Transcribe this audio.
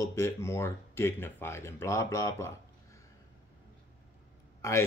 Bit more dignified and blah, blah, blah. I